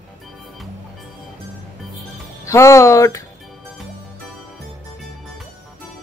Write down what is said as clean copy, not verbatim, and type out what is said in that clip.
Heart.